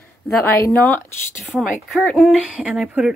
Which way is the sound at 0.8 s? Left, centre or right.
Left.